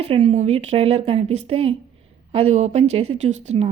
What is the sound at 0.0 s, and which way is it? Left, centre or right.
Speech, right.